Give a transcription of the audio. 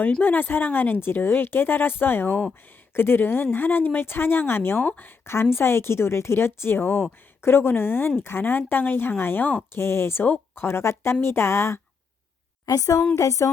얼마나 사랑하는지를 깨달았어요. 그들은 하나님을 찬양하며 감사의 기도를 드렸지요. 그러고는 가나안 땅을 향하여 계속 걸어갔답니다. 알쏭달쏭.